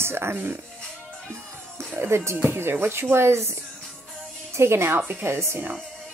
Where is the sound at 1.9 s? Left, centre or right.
Right.